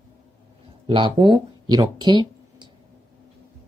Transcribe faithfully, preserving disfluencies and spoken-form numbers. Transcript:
라고 이렇게.